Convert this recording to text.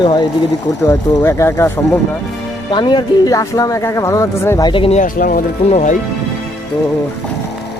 হয়, এদিক এদিক করতে হয়, তো একা একা সম্ভব না। তো আমি আর কি আসলাম, একা একা ভালো লাগতেছে না, ভাইটাকে নিয়ে আসলাম, আমাদের পূর্ণ ভাই। তো।